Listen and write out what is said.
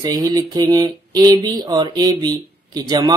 ही लिखेंगे। AB और AB की जमा।